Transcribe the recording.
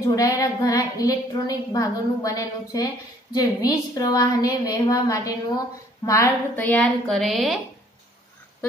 જોડાયેલા ઘણા ઇલેક્ટ્રોનિક ભાગોનું બનેલું છે, જે વીજ પ્રવાહને વહેવા માટેનો માર્ગ તૈયાર કરે. તો.